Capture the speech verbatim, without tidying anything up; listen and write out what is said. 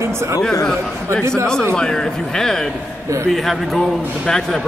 Okay. Yeah, yeah, it's another layer. If you had, you'd be having to go back to that.